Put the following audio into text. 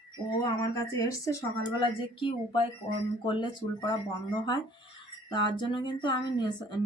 ও আমার কাছে এসছে সকালবেলা যে কি উপায় করলে চুল পড়া বন্ধ হয়, তার জন্য কিন্তু আমি।